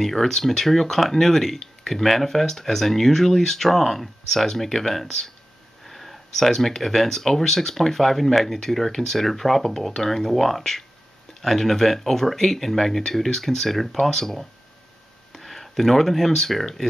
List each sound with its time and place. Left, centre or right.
0.0 s speech: centre